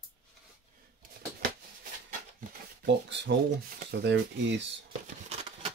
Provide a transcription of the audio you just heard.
Box haul. So there it is.